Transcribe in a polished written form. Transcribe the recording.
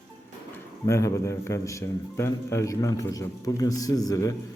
Merhaba değerli kardeşlerim. Ben Ercüment Hoca. Bugün sizlere